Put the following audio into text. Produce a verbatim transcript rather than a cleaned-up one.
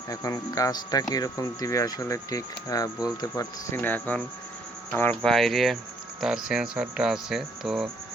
এখন কাজটা কীরকম দিবে আসলে ঠিক বলতে পারতেছি না। এখন আমার বাইরে তার সেন্সরটা আছে, তো।